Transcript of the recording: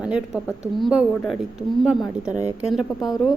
ಮನೆಯವ್ರು ಪಾಪ ತುಂಬ ಓಡಾಡಿ ತುಂಬ ಮಾಡಿದ್ದಾರೆ. ಯಾಕೆಂದರೆ ಪಾಪ ಅವರು.